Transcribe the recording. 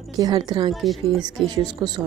कि हर तरह के फेस के इश्यूज़ को सॉल्व।